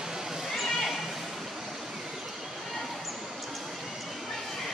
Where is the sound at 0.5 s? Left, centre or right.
Centre.